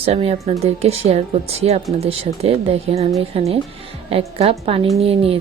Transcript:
আমি আপনাদেরকে শেয়ার করছি আপনাদের সাথে। দেখেন, আমি এখানে 1 কাপ পানি নিয়ে।